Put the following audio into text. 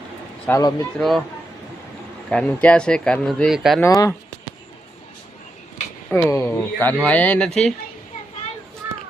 ચાલો મિત્રો, કાનું ક્યાં છે? કાનું જોઈએ. કાનો, ઓ, કાનું આયા નથી.